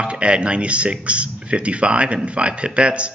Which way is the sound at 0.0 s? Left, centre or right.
Right.